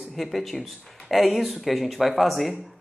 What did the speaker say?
Repetidos. É isso que a gente vai fazer.